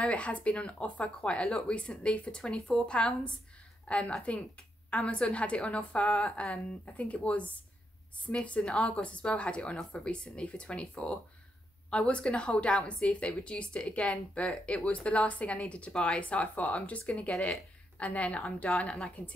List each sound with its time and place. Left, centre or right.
0.0 s a woman's voice: centre